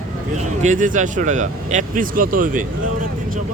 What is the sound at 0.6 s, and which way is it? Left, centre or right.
Speech, right.